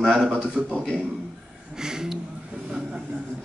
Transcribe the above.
Mad about the football game?